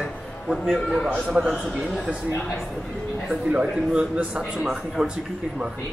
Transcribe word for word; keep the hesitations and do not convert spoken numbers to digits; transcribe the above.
Und mir, mir war es aber dann zu wenig, dass ich die Leute nur, nur satt zu machen, ich wollte sie glücklich machen.